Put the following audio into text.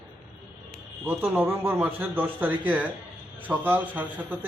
গত নভেম্বর মাসের 10 তারিখে সকাল 7:30-তে।